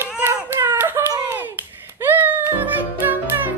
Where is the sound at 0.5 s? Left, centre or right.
Right.